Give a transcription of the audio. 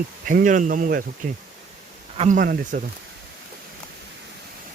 100년은 넘은 거야, 속히. 암만한 데 써도.